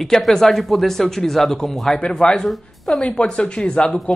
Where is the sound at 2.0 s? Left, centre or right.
Centre.